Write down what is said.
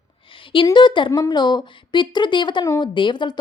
హిందూ ధర్మంలో పితృదేవతలను దేవతలతో